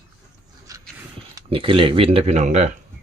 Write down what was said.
นี่คือเลขวินได้อพี่น้องเด้อ